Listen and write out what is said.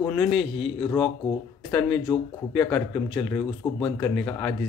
उन्होंने ही रॉ को पाकिस्तान में जो खुफिया कार्यक्रम चल रहे हैं उसको बंद करने का आदेश।